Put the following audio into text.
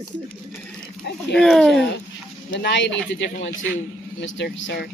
I can't. Lanaya needs a different one too, Mr. Sir.